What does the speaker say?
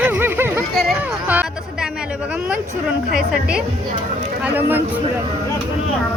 आता सध्या आम्ही आलो बघा मंचुरियन खायसाठी. आलो मंचुरियन.